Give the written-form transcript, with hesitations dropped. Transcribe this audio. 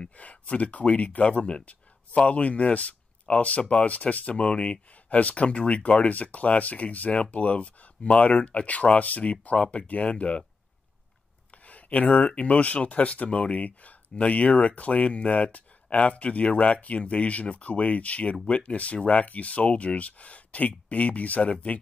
For the Kuwaiti government. Following this, Al-Sabah's testimony has come to be regarded as a classic example of modern atrocity propaganda. In her emotional testimony, Nayirah claimed that after the Iraqi invasion of Kuwait, she had witnessed Iraqi soldiers take babies out of